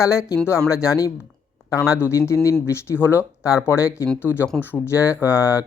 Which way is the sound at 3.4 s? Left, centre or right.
Left.